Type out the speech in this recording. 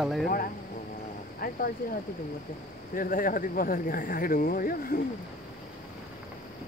तेरो दाइ अति बजार आइढुङ्गो यो।